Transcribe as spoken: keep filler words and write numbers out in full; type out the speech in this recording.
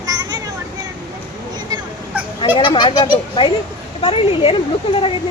ಹಂಗೆಲ್ಲ ಮಾಡಬಾರ್ದು. ಬೈಲಿ ಬರೀ ಇಲ್ಲಿ. ಏನು ಬ್ಲೂ ಕಲರ್ ಆಗೈತೆ.